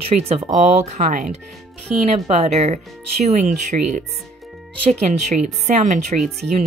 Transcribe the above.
Treats of all kind, peanut butter, chewing treats, chicken treats, salmon treats, you